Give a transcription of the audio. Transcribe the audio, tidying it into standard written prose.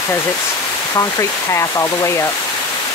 Because it's a concrete path all the way up.